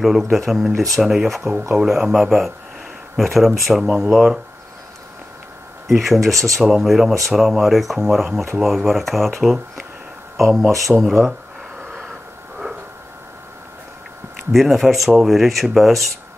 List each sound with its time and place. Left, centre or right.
0.0 s speech: centre
5.9 s speech: centre
6.3 s speech: right
6.6 s speech: centre
11.9 s a sound: centre
14.5 s speech: centre